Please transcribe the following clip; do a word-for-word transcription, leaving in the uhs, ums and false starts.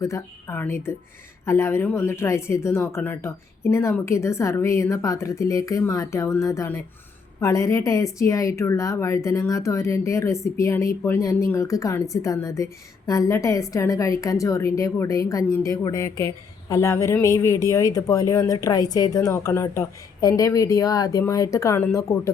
ആണിത്. എല്ലാവരും ഒന്ന് ട്രൈ ചെയ്ത് നോക്കണം കേട്ടോ. ഇനി നമുക്കിത് സെർവ് ചെയ്യുന്ന പാത്രത്തിലേക്ക് മാറ്റാവുന്നതാണ്. വളരെ ടേസ്റ്റി ആയിട്ടുള്ള വഴുതനങ്ങ തോരന്റെ റെസിപ്പിയാണ് ഇപ്പോൾ ഞാൻ നിങ്ങൾക്ക് കാണിച്ചു തന്നത്. നല്ല ടേസ്റ്റാണ് കഴിക്കാൻ, ചോറിന്റെ കൂടെയും കഞ്ഞിന്റെ കൂടെയൊക്കെ. എല്ലാവരും ഈ വീഡിയോ ഇതുപോലെ ഒന്ന് ട്രൈ ചെയ്ത് നോക്കണം കേട്ടോ. എന്റെ വീഡിയോ ആദ്യമായിട്ട് കാണുന്ന കൂട്ടുകാർ.